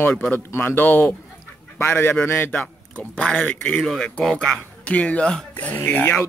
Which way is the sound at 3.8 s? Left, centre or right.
Centre.